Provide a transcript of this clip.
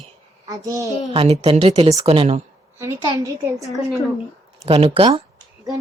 అదే అని తండ్రి తెలుసుకొనెను. అని తండ్రి తెలుసుకున్నాను. గనుక.